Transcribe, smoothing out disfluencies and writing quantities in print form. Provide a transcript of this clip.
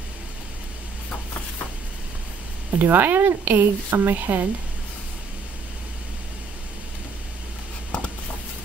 Do I have an egg on my head?